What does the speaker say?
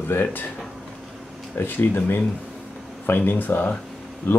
Vet. Actually, the main findings are low.